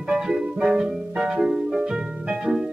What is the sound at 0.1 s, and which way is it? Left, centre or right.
Music, centre.